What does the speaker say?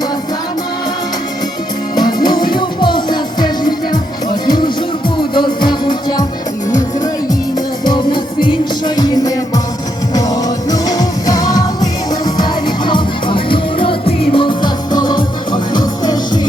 Сама. Одну любов на все життя, одну журбу до забуття, і Україна, бо в нас іншої нема. Одну калину за вікном, одну родину за столом, одну стежину.